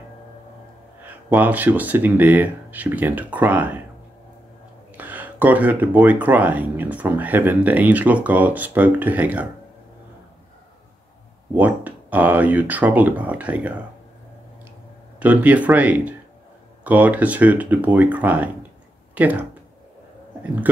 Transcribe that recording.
While she was sitting there, she began to cry. God heard the boy crying, and from heaven the angel of God spoke to Hagar. What are you troubled about, Hagar? Don't be afraid. God has heard the boy crying. Get up and